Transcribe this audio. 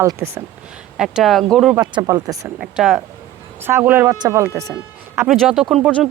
পালতেছেন, একটা গরুর বাচ্চা পালতেছেন, একটা ছাগলের বাচ্চা পালতেছেন, আপনি যতক্ষণ পর্যন্ত